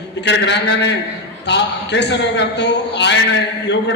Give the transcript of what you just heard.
ఇక్కడికి రాగానే కేశవరావు గారితో ఆయన యువకుడు.